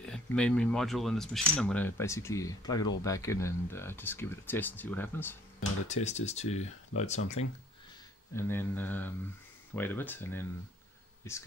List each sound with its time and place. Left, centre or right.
0.0 s speech: centre
5.9 s speech: centre
8.4 s speech: centre